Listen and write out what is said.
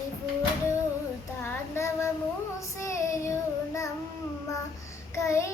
శివుడు తాండవము సేయునమ్మ.